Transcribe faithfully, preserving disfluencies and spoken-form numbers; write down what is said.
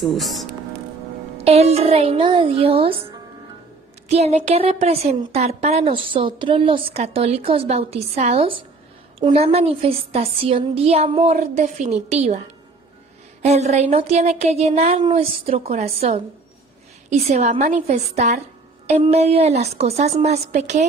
Jesús. El reino de Dios tiene que representar para nosotros los católicos bautizados una manifestación de amor definitiva. El reino tiene que llenar nuestro corazón y se va a manifestar en medio de las cosas más pequeñas.